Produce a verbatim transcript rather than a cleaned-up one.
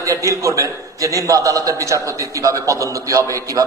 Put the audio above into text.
Deal করবেন যে নিম্ন আদালতের বিচারপতির কিভাবে পদোন্নতি হবে, কিভাবে।